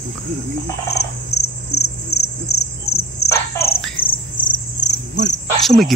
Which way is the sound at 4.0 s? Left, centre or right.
Left.